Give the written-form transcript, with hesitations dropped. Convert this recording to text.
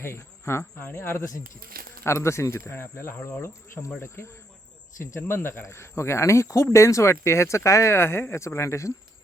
आहे. आणि अर्धसिंचित. अर्धसिंचित आहे. आणि आपल्याला हळूहळू 100% सिंचन बंद करायचं. ओके, आणि ही खूप डेन्स वाटते. ह्याचं काय आहे, ह्याचं प्लांटेशन?